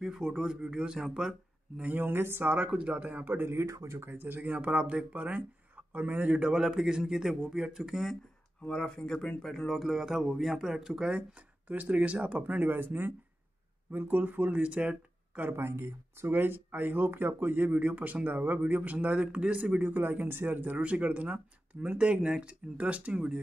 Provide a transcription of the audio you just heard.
भी photos videos यहाँ पर नहीं होंगे, सारा कुछ डाटा यहाँ पर डिलीट हो चुका है, जैसे कि यहाँ पर आप देख पा रहे हैं। और मैंने जो डबल एप्लीकेशन किए थे वो भी हट चुके हैं, हमारा fingerprint pattern lock लगा था वो भी यहाँ पर हट चुका है। तो इस तरीके से आप अपने डिवाइस में बिल्कुल फुल रीसेट कर पाएंगे। So guys I hope कि आपको ये वीडियो पसंद आया होगा। वीडियो पसंद आए तो प्लीज़ से वीडियो को like and share ज़रूर से कर देना। तो मिलते हैं एक next interesting video.